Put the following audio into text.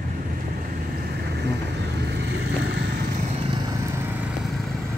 (no speech)